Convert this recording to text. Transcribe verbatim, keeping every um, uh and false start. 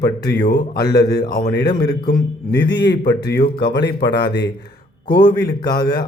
பற்றியோ அல்லது அவனிடம் இருக்கும் நிதியைப் பற்றியோ கவலைப்படாதே. கோவிலுக்காக.